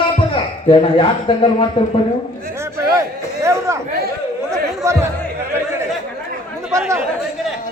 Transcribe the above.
ಏನ ಯಾಕೆ ದಂಗಲ್ ಮಾಡ್ತೀರಪ್ಪ ನೀವು?